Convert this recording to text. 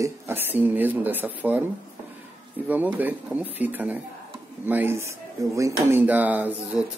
Assim mesmo, dessa forma. E vamos ver como fica, né? Mas eu vou encomendar as outras.